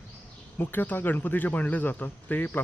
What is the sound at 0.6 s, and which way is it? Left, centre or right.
Speech, left.